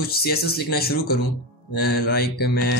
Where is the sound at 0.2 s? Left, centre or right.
Left.